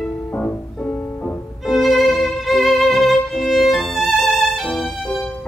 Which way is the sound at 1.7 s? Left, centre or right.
Centre.